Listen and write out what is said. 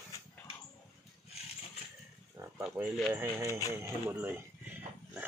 ปักไปเรื่อยให้หมดเลยนะ